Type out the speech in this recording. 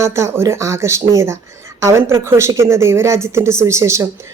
ഒരു ആകർഷണീയത. അവൻ പ്രഘോഷിക്കുന്ന ദൈവരാജ്യത്തിന്റെ സുവിശേഷം.